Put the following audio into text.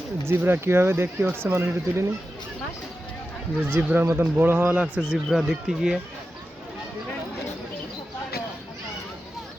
Zebra কিভাবে দেখতে হচ্ছে মানুষ এটা তুলিনি, যে জিব্রার মতন বড় হওয়া লাগছে জিব্রা দেখতে গিয়ে।